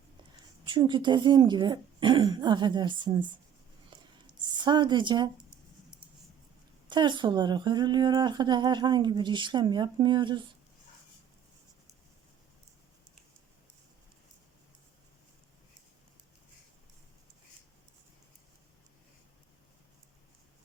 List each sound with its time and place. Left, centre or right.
0.6 s speech: centre
4.5 s a woman's voice: centre
6.8 s a woman's voice: centre